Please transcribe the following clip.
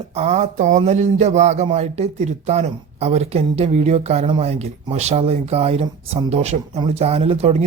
ആ തോന്നലിന്റെ ഭാഗമായിട്ട് തിരുത്താനും അവർക്ക് എന്റെ വീഡിയോ കാരണമായെങ്കിൽ മാഷാ അല്ലാഹ് എനിക്ക് ആയിരം സന്തോഷം. നമ്മൾ ചാനൽ തുടങ്ങി.